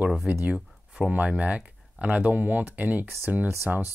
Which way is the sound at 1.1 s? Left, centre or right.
Right.